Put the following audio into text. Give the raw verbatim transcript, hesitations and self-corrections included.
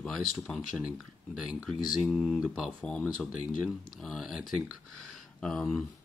Device to function, inc- the increasing the performance of the engine. Uh, I think um,